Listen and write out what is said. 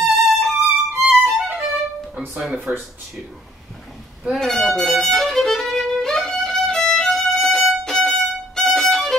I'm slowing the first two. Okay.